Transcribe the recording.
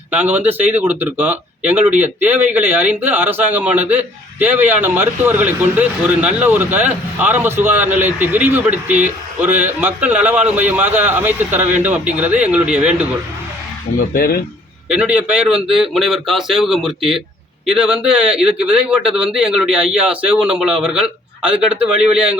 நாங்கள் வந்து செய்து கொடுத்துருக்கோம். எங்களுடைய தேவைகளை அறிந்து அரசாங்கமானது தேவையான மருத்துவர்களை கொண்டு ஒரு நல்ல ஒரு ஆரம்ப சுகாதார நிலையத்தை விரிவுபடுத்தி ஒரு மக்கள் நலவாழ்வு மையமாக அமைத்து தர வேண்டும் அப்படிங்கிறது எங்களுடைய வேண்டுகோள். உங்கள் பேர்? என்னுடைய பெயர் வந்து முனைவர் கா. சேவுகமூர்த்தி. இதை வந்து இதுக்கு விதை போட்டது வந்து எங்களுடைய ஐயா சேவு நம்பலம் அவர்கள். அதுக்கடுத்து வழி வழியாக.